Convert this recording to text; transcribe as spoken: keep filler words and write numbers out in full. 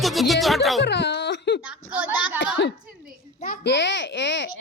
ఎందుకురా? ఏ ఏ.